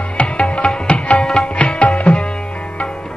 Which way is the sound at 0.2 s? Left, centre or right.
Left.